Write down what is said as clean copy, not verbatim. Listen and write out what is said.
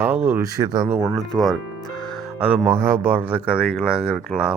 ஒரு விஷயத்தை வந்து உணர்த்துவார். அது மகாபாரத கதைகளாக இருக்கலாம்.